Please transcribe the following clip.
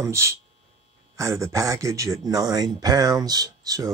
Comes out of the package at 9 pounds, so